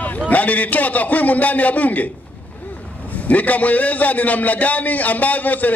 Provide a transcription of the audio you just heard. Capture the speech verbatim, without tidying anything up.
Na nilitoa takwimu ndani ya bunge nikamweleza ni namna gani ambavyo.